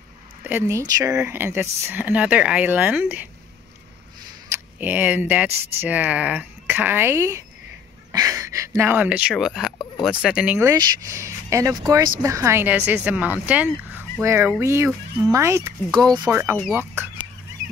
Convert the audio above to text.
The nature, and that's another island. And that's the Kai. Now I'm not sure what's that in English. And of course, behind us is the mountain where we might go for a walk.